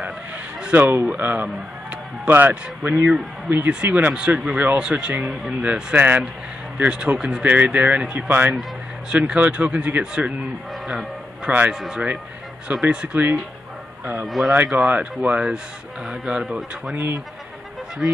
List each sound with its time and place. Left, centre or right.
0.6 s a sound: centre
1.0 s speech: right
7.4 s speech: centre
9.1 s speech: centre
11.4 s speech: centre
11.7 s speech: centre
14.2 s speech: centre
14.5 s speech: centre
18.0 s speech: centre